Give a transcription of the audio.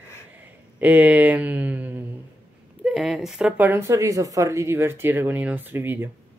E strappare un sorriso e farli divertire con i nostri video.